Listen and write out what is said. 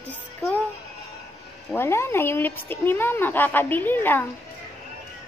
Diyos ko. Wala na yung lipstick ni Mama. Kakabili lang.